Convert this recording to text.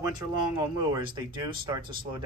Winter long on lures, they do start to slow down.